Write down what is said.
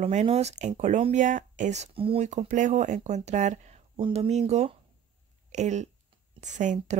Lo menos en Colombia es muy complejo encontrar un domingo el centro.